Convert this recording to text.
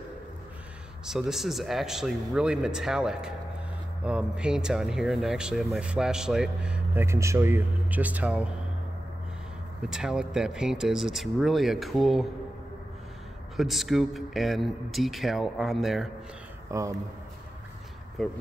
So this is actually really metallic paint on here, and I actually have my flashlight and I can show you just how metallic that paint is. It's really a cool hood scoop and decal on there. But